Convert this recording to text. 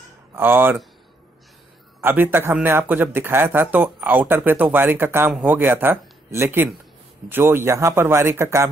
और अभी तक हमने आपको जब दिखाया था तो आउटर पे तो वायरिंग का काम हो गया था, लेकिन जो यहाँ पर वायरिंग का काम।